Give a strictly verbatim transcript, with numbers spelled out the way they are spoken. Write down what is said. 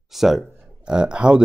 So, uh, how